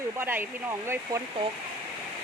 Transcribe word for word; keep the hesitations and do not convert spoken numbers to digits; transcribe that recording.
อบ่ได้พี่น้องเลยฝนตก